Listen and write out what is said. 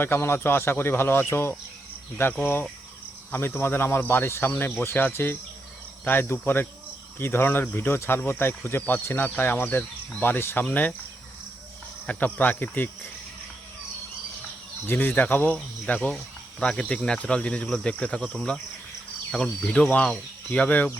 কেমন আছো? আশা করি ভালো আছো। দেখো, আমি তোমাদের আমার বাড়ির সামনে বসে আছি, তাই দুপুরে কী ধরনের ভিডিও ছাড়বো তাই খুঁজে পাচ্ছি না। তাই আমাদের বাড়ির সামনে একটা প্রাকৃতিক জিনিস দেখাবো। দেখো, প্রাকৃতিক ন্যাচারাল জিনিসগুলো দেখতে থাকো তোমরা। এখন ভিডিও কীভাবে।